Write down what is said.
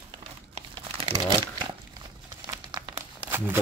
Так. Ну,